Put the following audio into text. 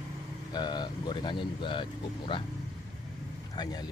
Gorengannya juga cukup murah, hanya